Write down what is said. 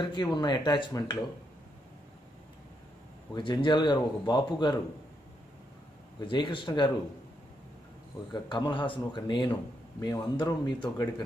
అందరికీ ఉన్న అటాచ్మెంట్లో ఒక జంధ్యాల గారు, ఒక బాపు గారు, ఒక జయకృష్ణ గారు, ఒక కమల్ హాసన్, ఒక నేను, మేమందరం మీతో గడిపిన.